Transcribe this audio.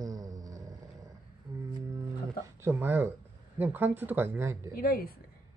ちょっと迷う。でも貫通とかいないんで。いないですね。